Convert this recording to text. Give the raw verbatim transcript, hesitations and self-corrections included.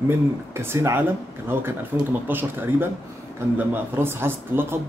من كاسين عالم، كان هو كان ألفين وتمنتاشر تقريبا، كان لما فرنسا حصدت اللقب.